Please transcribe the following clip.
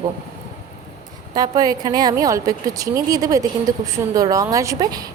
তারপর এখানে আমি অল্প একটু চিনি দিয়ে দেবো, এতে কিন্তু খুব সুন্দর রং আসবে।